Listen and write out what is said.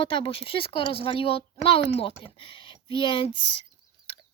Bo się wszystko rozwaliło małym młotem. Więc.